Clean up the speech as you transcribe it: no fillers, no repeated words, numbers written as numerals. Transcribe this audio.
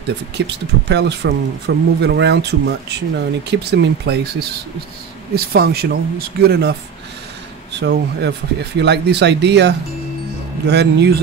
It keeps the propellers from moving around too much, you know, and it keeps them in place. It's functional. It's good enough. So if you like this idea, go ahead and use